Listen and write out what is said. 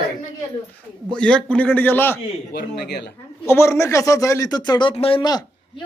एक कुणीकडे गेला? वरण गेला. वर्ण कसा जाईल? इथं चढत नाही ना.